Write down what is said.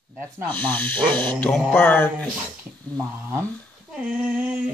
That's not Mom. Don't bark. Mom.